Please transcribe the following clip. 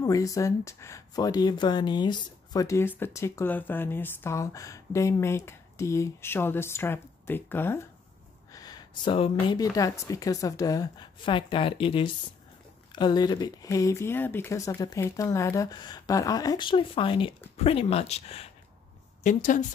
Reason for the Verniece, for this particular Verniece style, they make the shoulder strap thicker. So maybe that's because of the fact that it is a little bit heavier because of the patent leather, but I actually find it pretty much, in terms